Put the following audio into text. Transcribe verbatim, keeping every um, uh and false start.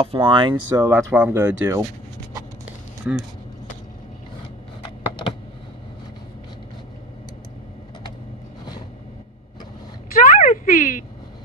Offline, so that's what I'm gonna do. Mm. Dorothy!